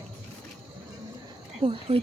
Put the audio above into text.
ওই।